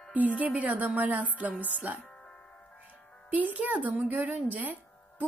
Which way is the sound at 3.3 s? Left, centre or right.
Right.